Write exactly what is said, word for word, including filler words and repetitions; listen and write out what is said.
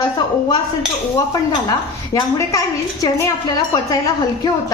असा ओवा असेल तर ओवा पण घाला. यामुळे काय होईल, चणे आपल्याला पचायला हलके होतात.